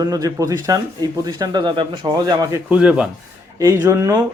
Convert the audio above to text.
জন্য যে প্রতিষ্ঠান, এই প্রতিষ্ঠানটা যাতে আপনি সহজে আমাকে খুঁজে পান, এই জন্য।